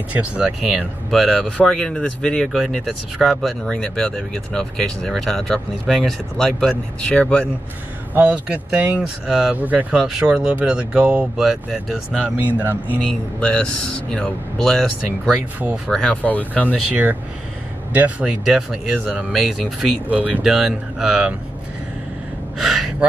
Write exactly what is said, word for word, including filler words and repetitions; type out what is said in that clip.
Tips as I can. But uh, before I get into this video, go ahead and hit that subscribe button, ring that bell that we get the notifications every time I drop on these bangers. Hit the like button, hit the share button, all those good things. Uh, we're gonna come up short a little bit of the goal, but that does not mean that I'm any less, you know, blessed and grateful for how far we've come this year. Definitely, definitely is an amazing feat what we've done. Um,